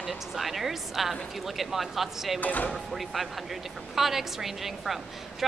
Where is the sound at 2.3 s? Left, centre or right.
Left.